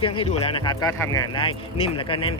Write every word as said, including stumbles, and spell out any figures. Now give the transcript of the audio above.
เครื่องให้ดูแล้วนะครับ ก็ทำงานได้นิ่มแล้วก็แน่น